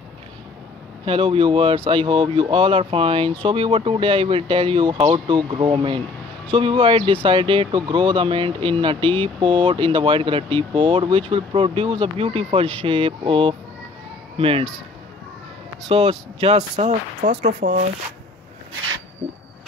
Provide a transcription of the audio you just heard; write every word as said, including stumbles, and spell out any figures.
Hello viewers, I hope you all are fine. So viewer, today I will tell you how to grow mint. So viewer, I decided to grow the mint in a teapot, in the white color teapot, which will produce a beautiful shape of mints. So just uh, first of all,